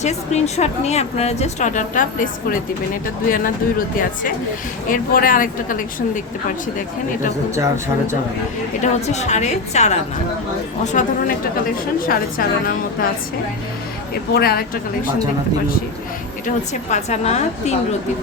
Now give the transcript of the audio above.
Screenshot নিয়ে আপনারা just অর্ডারটা প্লেস করে দিবেন। এটা 2 আনা 2 রতি আছে। এরপরে আরেকটা কালেকশন দেখতে পাচ্ছি, দেখেন এটা 4, 4.5 আনা। এটা হচ্ছে 4.5 আনা। অসাধারণ একটা কালেকশন, 4.5 আনার মধ্যে আছে। এরপরে আরেকটা কালেকশন দেখতে পাচ্ছি, এটা হচ্ছে 5 আনা 3 রতি।